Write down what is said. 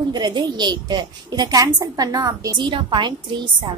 8. இதை கேன்சல் பண்ணோம் அப்படி 0.37.